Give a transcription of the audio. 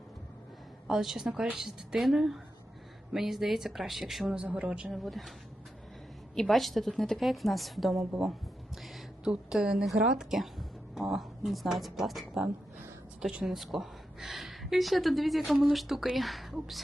Але, чесно кажучи, з дитиною, мені здається, краще, якщо воно загороджене буде. І бачите, тут не таке, як в нас вдома було. Тут не гратки, а не знаю, це пластик, певно. Це точно не скло. І ще тут дивіться, яка мила штука є. Упс.